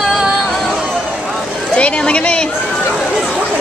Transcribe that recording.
Jaden, look at me.